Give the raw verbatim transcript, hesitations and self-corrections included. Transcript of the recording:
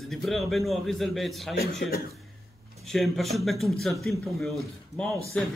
זה דברי רבנו אריזל בעץ חיים שהם, שהם פשוט מתומצתים פה מאוד. מה עושה?